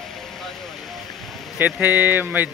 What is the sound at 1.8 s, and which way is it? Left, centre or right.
Speech, right.